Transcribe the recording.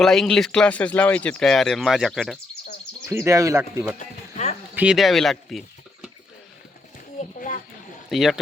तुला English classes लावायचेत काय आर्यन माझ्याकडं? फी द्यावी लागती बघ, फी द्यावी लागती. 1 लाख. 1.